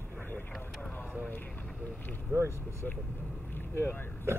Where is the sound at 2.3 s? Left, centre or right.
Right.